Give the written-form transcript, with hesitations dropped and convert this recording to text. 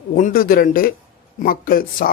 ஒன்று திரண்டு மக்கள்.